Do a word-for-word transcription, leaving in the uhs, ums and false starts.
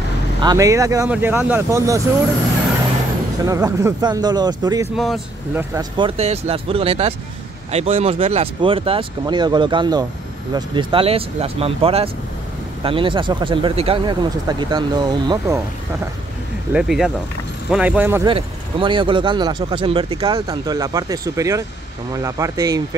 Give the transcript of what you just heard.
A medida que vamos llegando al fondo sur, se nos van cruzando los turismos, los transportes, las furgonetas. Ahí podemos ver las puertas, como han ido colocando los cristales, las mamparas, también esas hojas en vertical. Mira cómo se está quitando un moco. Le he pillado. Bueno, ahí podemos ver cómo han ido colocando las hojas en vertical, tanto en la parte superior como en la parte inferior.